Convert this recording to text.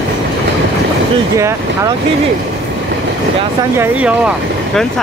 4节 Hello Kitty，加3节易游网全彩。